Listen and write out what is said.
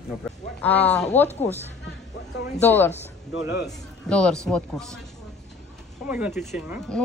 А what курс? Dollars. Dollars. Dollars, what курс? How much you want to change, man? Ну,